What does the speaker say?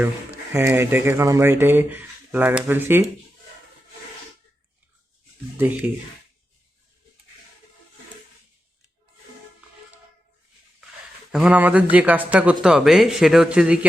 হ্যাঁ, এটাকে এখন আমরা এটাই লাগা ফেলছি। দেখি এখন আমাদের যে কাজটা করতে হবে সেটা হচ্ছে যে কি।